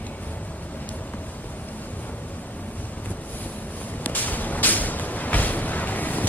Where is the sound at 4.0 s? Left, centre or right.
Left.